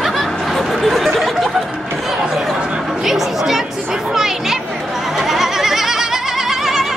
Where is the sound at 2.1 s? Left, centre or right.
Centre.